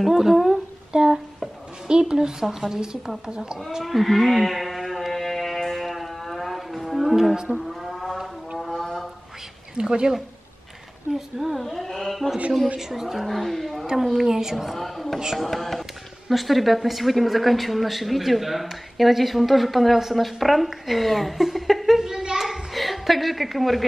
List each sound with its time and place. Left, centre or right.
0.0 s a woman's voice: centre
3.8 s a sound: centre
9.8 s a woman's voice: right
11.1 s a woman's voice: centre
11.6 s speech: centre
12.7 s a woman's voice: centre
14.8 s speech: centre
22.4 s a sound: centre